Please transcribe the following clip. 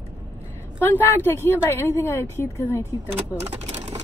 Fun fact, I can't bite anything I have teeth because my teeth don't close.